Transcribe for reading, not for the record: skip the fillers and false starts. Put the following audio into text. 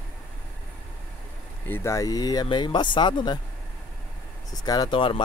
E daí é meio embaçado, né? Se os caras tão armados.